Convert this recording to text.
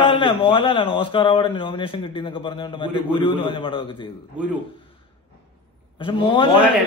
മോഹൻലാലാണ് Oscar അവാർഡിന് nomination കിട്ടിന്നൊക്കെ പറഞ്ഞുകൊണ്ട് മറ്റേ ഗുരു എന്ന് പറഞ്ഞ പടമൊക്കെ ചെയ്തത്. ഗുരു. പക്ഷെ മോഹൻലാൽ.